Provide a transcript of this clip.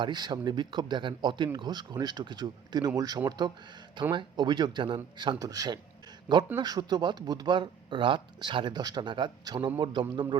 বাড়ির সামনে বিক্ষোভ দেখান অতীন ঘোষ ঘনিষ্ঠ কিছু তৃণমূল সমর্থক। থানায় অভিযোগ জানান শান্তনু সেন। ঘটনার সূত্রপাত বুধবার রাত 10:30 নাগাদ 6 নম্বর দমদম।